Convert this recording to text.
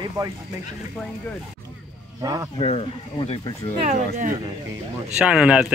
Hey, buddy, just make sure you're playing good. Huh? Here, I want to take a picture of that, Josh. Shine on that thing.